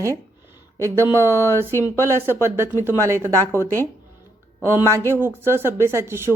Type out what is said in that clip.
एकदम सिंपल असं पद्धत मी तुम्हाला इथं दाखवते. मागे हुकचं सब्यसाची.